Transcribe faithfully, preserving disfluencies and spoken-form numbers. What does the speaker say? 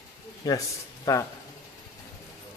Yes, that.